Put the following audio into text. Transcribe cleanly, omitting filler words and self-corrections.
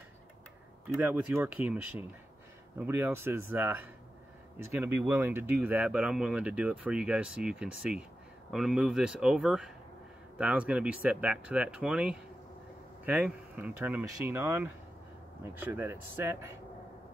Do that with your key machine. Nobody else is going to be willing to do that, but I'm willing to do it for you guys so you can see. I'm going to move this over. Dial's going to be set back to that 20. Okay, I'm going to turn the machine on. Make sure that it's set.